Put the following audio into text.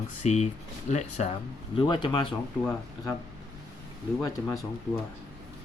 4 และ 3 หรือว่าจะมา 2 ตัวนะครับ หรือว่าจะมา 2 ตัว